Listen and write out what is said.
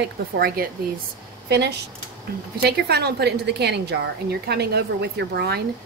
Before I get these finished, if you take your funnel and put it into the canning jar and you're coming over with your brine,